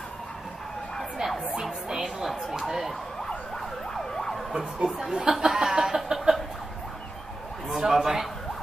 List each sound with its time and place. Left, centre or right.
1.6 s speech: centre
4.1 s emergency vehicle: centre
4.8 s chuckle: centre
7.7 s speech: centre